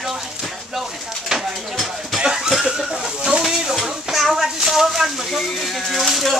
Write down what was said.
Tahu kan.